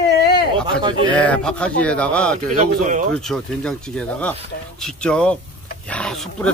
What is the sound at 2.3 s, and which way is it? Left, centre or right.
Speech, right.